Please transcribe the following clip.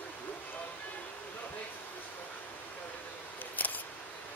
Not native to this country, but.